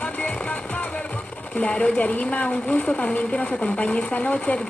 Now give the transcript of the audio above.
Claro, Yarima, un gusto también que nos acompañe esta noche.